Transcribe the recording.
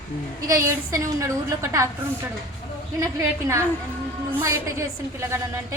ఇక ఏడుస్తూనే ఉన్నాడు. ఊర్లో ఒక డాక్టర్ ఉంటాడు. నాకు లేపిన, నువ్వు ఎట్ట చేస్తున్న పిల్లగాడు అంటే.